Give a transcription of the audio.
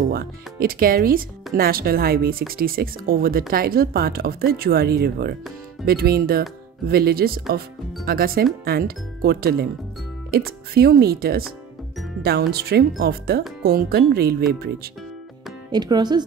Goa. It carries National Highway 66 over the tidal part of the Zuari River between the villages of Agassaim and Cortalim. It's few meters downstream of the Konkan Railway Bridge. It crosses